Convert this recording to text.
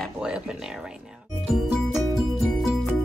That boy up in there right now.